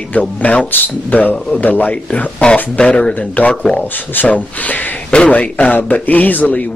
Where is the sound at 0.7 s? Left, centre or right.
Left.